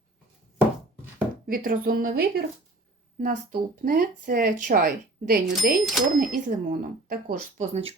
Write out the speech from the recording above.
Від "Розумний вибір". Наступне — це чай "День у день", чорний із лимоном. Також з позначкою.